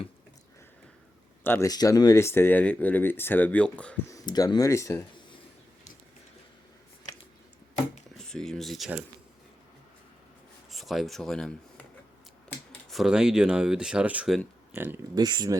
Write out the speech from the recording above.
Kardeş canım öyle istedi yani, böyle bir sebebi yok. Canım öyle istedi. Suyumuzu içelim. Su kaybı çok önemli. Fırına gidiyorsun abi, dışarı çıkıyorsun. Yani 500 metre.